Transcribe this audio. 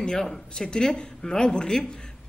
ସେଥିରେ ନ ଭୁଲି।